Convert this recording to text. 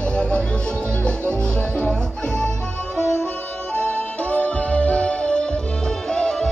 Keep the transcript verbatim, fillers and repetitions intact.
Już nie tego trzeba.